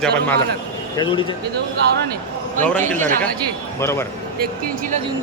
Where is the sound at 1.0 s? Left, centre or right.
Centre.